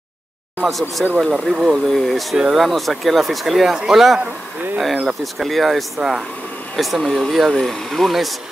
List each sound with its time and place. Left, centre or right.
0.7 s speech: centre
1.5 s speech: centre
1.9 s speech: centre